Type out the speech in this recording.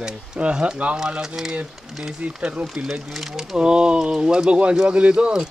गाँव वाला तो ये देसी टर्रो पी ले जो बहुत। ओ वह भगवान जो के लिए तो।